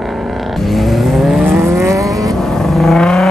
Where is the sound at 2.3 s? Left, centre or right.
Centre.